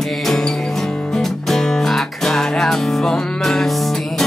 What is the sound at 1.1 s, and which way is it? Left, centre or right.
Music, centre.